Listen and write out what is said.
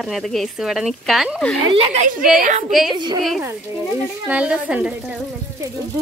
പറഞ്ഞത് ഗേസ് ഇവിടെ നിക്കാൻ. നല്ല രസമുണ്ട്.